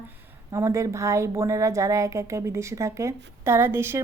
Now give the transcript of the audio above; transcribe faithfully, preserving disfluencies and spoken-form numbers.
আমাদের ভাই বোনেরা যারা একা একা বিদেশে থাকে, তারা দেশের।